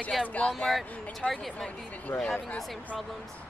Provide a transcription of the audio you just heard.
Yeah, Walmart and Target might be having the same problems.